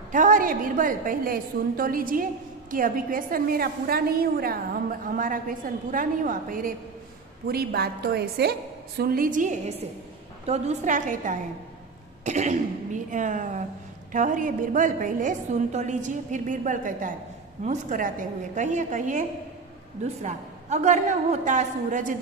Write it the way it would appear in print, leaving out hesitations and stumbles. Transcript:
ठहरिए बीरबल, पहले सुन तो लीजिए कि अभी क्वेश्चन मेरा पूरा नहीं हो रहा, हमारा क्वेश्चन पूरा नहीं हुआ, पहले पूरी बात तो ऐसे सुन लीजिए ऐसे। तो दूसरा कहता है, ठहरिए बीरबल, पहले सुन तो लीजिए। फिर बीरबल कहता है मुस्कुराते हुए, कहिए कहिए। दूसरा, अगर न होता सूरज।